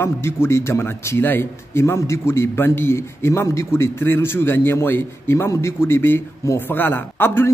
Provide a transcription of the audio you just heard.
Diko de ye jamana cila ye, Imam Diko de ye bandit ye, Imam Diko de ye terroriste ka ɲɛmɔgɔ ye, Imam Diko de bɛ mɔgɔ faga la. Abdul.